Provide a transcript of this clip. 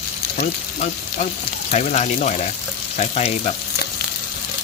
ปึ๊บปึ๊บปึ๊บใช้เวลานิดหน่อยนะ ใช้ไฟแบบ